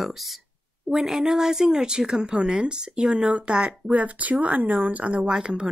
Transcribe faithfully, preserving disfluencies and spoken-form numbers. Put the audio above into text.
When analyzing your two components, you'll note that we have two unknowns on the y component.